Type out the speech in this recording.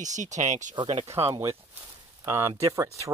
Tanks are going to come with different